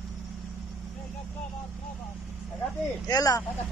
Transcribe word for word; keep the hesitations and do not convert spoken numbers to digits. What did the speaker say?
Έλα.